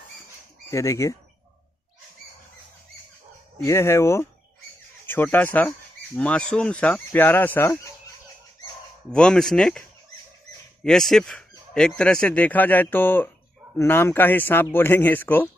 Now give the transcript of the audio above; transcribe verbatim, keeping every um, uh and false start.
ये देखिए, ये है वो छोटा सा मासूम सा प्यारा सा वर्म स्नेक। ये सिर्फ एक तरह से देखा जाए तो नाम का ही सांप बोलेंगे इसको।